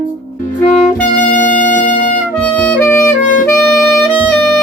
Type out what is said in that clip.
(no speech)